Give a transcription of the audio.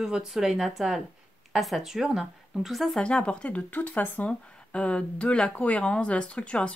Votre soleil natal à Saturne. Donc tout ça, ça vient apporter de toute façon de la cohérence, de la structuration.